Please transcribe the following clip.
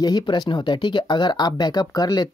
यही प्रश्न होता है, ठीक है। अगर आप बैकअप कर लेते।